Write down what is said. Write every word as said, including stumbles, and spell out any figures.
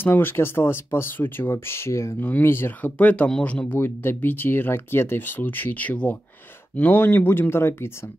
На вышке осталось, по сути, вообще, ну, мизер хп, там можно будет добить и ракетой в случае чего. Но не будем торопиться.